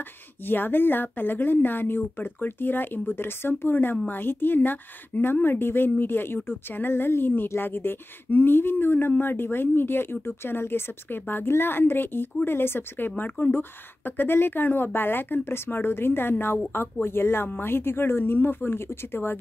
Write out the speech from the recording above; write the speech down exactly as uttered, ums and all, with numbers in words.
ಯಾವೆಲ್ಲ ಫಲಗಳನ್ನು ನೀವು ಪಡೆದುಕೊಳ್ತೀರಾ ಎಂಬುದರ ಸಂಪೂರ್ಣ ಮಾಹಿತಿಯನ್ನು ನಮ್ಮ ಡಿವೈನ್ ಮೀಡಿಯಾ ಯೂಟ್ಯೂಬ್ ಚಾನಲ್ನಲ್ಲಿ ನೀಡಲಾಗಿದೆ. ನೀವಿನ್ನೂ ನಮ್ಮ ಡಿವೈನ್ ಮೀಡಿಯಾ ಯೂಟ್ಯೂಬ್ ಚಾನಲ್ಗೆ ಸಬ್ಸ್ಕ್ರೈಬ್ ಆಗಿಲ್ಲ ಅಂದರೆ ಈ ಕೂಡಲೇ ಸಬ್ಸ್ಕ್ರೈಬ್ ಮಾಡಿಕೊಂಡು ಪಕ್ಕದಲ್ಲೇ ಕಾಣುವ bell icon press ಮಾಡೋದ್ರಿಂದ ನಾವು ಹಾಕುವ ಎಲ್ಲ ಮಾಹಿತಿಗಳು ನಿಮ್ಮ ಫೋನ್ಗೆ ಉಚಿತವಾಗಿ.